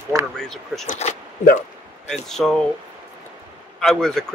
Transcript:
Born and raised a Christian. No. And so I was a